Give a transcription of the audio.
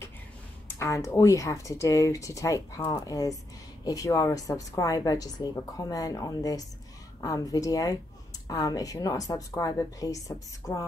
And all you have to do to take part is, if you are a subscriber, just leave a comment on this video. If you're not a subscriber, please subscribe.